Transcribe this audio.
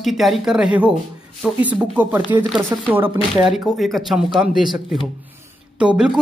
की तैयारी कर रहे हो तो इस बुक को परचेज कर सकते हो और अपनी तैयारी को एक अच्छा मुकाम दे सकते हो। तो बिल्कुल।